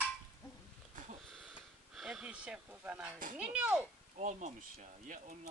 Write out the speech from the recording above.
Hadi şef kurban abi. Nino. Olmamış ya. Ya onun.